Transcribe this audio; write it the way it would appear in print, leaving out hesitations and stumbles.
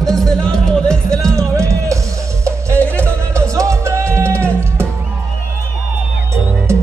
De este lado, a ver, el grito de los hombres.